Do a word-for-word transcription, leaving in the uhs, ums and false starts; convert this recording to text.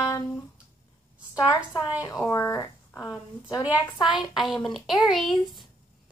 Um, star sign or um, zodiac sign, I am an Aries.